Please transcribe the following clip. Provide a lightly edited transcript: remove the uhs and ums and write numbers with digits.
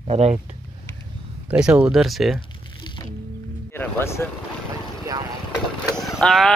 Right कैसा उधर से बस।